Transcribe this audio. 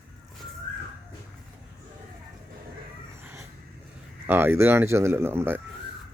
ഇത് കാണിച്ചു തന്നില്ലല്ലോ നമ്മുടെ.